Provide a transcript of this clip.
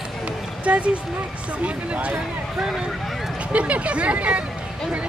Desi's next, so we're gonna turn that corner. Kerner.